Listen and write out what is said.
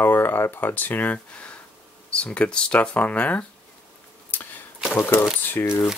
iPod Tuner. Some good stuff on there. We'll go to